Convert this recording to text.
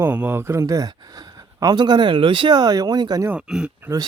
뭐 그런데 아무튼 간에 러시아에 오니까요.